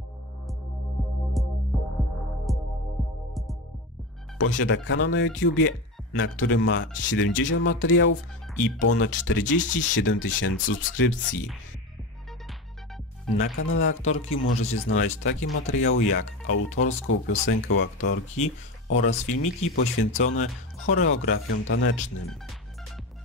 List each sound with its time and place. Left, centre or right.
1.4 s music: centre
4.4 s speech: left
13.4 s speech: left